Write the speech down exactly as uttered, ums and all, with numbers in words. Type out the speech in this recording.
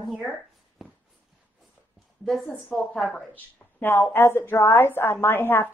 Here, this is full coverage. Now, as it dries, I might have